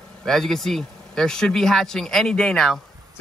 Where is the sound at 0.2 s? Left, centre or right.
Centre.